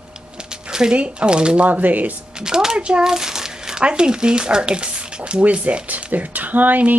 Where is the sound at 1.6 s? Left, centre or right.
Right.